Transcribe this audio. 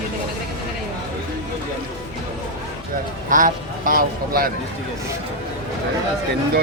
হাত পাও সব লাগাই।